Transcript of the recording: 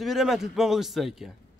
Beraman telefon qilishsa aka.